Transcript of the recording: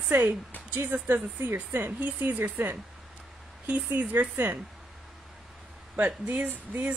Say Jesus doesn't see your sin. He sees your sin. He sees your sin. But these